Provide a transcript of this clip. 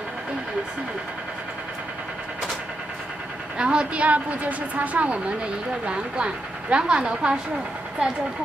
电源线。然后第二步就是插上我们的一个软管，软管的话是在这后。